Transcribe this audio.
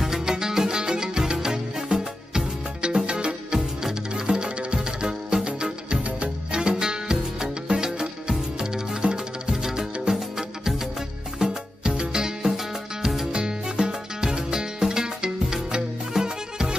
(no speech)